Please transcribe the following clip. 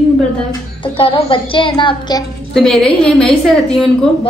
बर्दाश्त। तो करो, बच्चे हैं ना आपके। तो मेरे ही हैं, मैं ही सहती हूँ उनको।